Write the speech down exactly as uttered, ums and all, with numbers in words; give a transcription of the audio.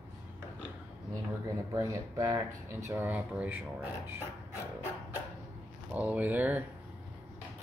And then we're gonna bring it back into our operational range. So all the way there.